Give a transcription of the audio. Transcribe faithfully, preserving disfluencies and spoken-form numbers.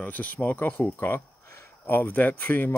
to smoke a hookah of that primo.